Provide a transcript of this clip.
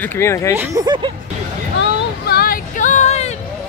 Communications. Oh my god!